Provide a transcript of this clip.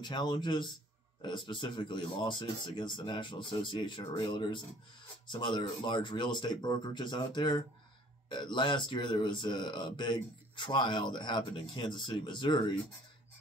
Challenges, specifically lawsuits against the National Association of Realtors and some other large real estate brokerages out there. Last year, there was a big trial that happened in Kansas City, Missouri.